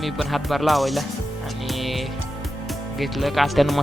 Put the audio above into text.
मी पण हातभार लावायला आणि घेतलं कात्यानं.